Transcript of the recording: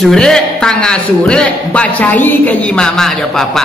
Surek, tangah surek, bacari kaji mamak jo apak-apak.